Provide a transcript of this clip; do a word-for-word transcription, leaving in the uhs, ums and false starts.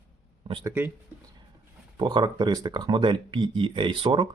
Ось такий. По характеристиках модель P E A сорок.